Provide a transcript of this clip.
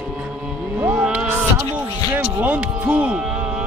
Some of them want to.